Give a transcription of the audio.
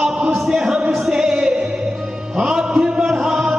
आपसे हमसे हाथ बढ़ा।